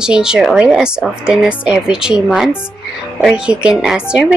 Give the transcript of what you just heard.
Change your oil as often as every 3 months, or you can ask your